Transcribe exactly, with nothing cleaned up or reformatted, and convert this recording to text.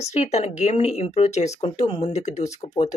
శ్రీ తన గేమ్ ని ఇంప్రూవ్ చేసుకుంటూ ముందుకు దూసుకుపోతుంది.